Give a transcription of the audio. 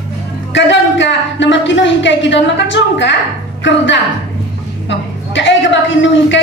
Ka don ka, namar ki nonghikai ki don la ka jong ka kyrdan. Kaei kaba ki nonghikai.